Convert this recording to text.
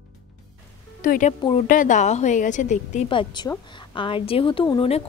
তো এটা পুরোটা দেওয়া হয়ে গেছে, দেখতেই পাচ্ছ। আর যেহেতু উনুনে